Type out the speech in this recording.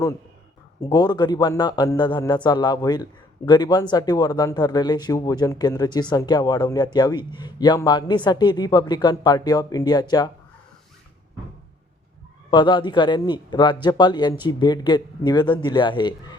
गोरगरिबांना अन्नधान्याचा लाभ होईल. गरिबांसाठी वरदान ठरलेले शिवभोजन केंद्राची संख्या वाढवण्यात यावी, या मागणीसाठी Republican party of इंडियाच्या पदाधिकाऱ्यांनी राज्यपाल यांची भेट घेत निवेदन दिले आहे.